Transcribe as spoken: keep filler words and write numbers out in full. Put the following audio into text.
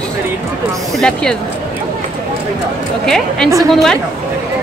C'est de la pieuvre. Ok. And second one?